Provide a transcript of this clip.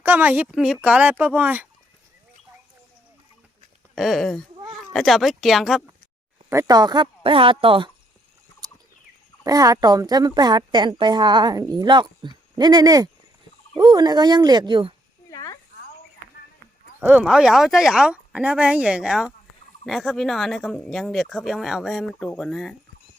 ก็มาหิบกาอะไรป้าพ่อ แล้วจะไปเกียงครับ ไปต่อครับ ไปหาต่อ ไปหาต่อ จะไม่ไปหาแตน ไปหาอีลอก นี่ นี่ นี่ อู้ นี่ก็ยังเล็กอยู่ เอา อย่าเอา เจ้าอย่าเอา อันนี้เอาไปให้ใหญ่เอา นะครับพี่น้อง อันนี้ก็ยังเด็กครับ ยังไม่เอา ไว้ให้มันโตก่อนนะฮะ